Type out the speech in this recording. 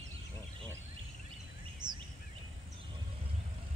(no speech)